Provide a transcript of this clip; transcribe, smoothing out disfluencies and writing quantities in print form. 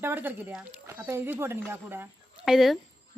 படுத்திருக்கிறியா? அப்போ இது போட்டு நீங்க கூட. இது.